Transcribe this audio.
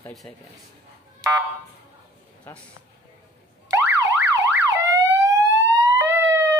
5 seconds. Lakas.